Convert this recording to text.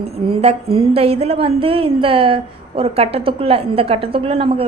இந்த இதில் வந்து இந்த ஒரு கட்டத்துக்குள்ளே, இந்த கட்டத்துக்குள்ளே நமக்கு.